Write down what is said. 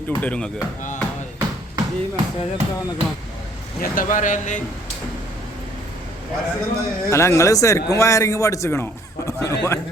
വിട്ടുതരും നിങ്ങൾക്ക്. ഈ മെസ്സേജ് ഒക്കെ വന്നിക്കണോ? എന്താ പറയല്ലേ? അല്ല, നിങ്ങൾ ശരിക്കും വയറിങ് പഠിച്ചിക്കണോ?